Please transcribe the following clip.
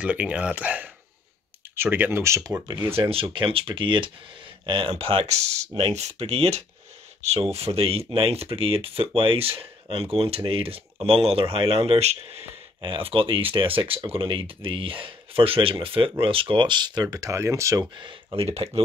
Looking at sort of getting those support brigades in, so Kemp's Brigade and Pack's 9th Brigade. So for the 9th Brigade footwise, I'm going to need, among other Highlanders, I've got the East Essex, I'm going to need the 1st Regiment of Foot, Royal Scots, 3rd Battalion, so I'll need to pick those.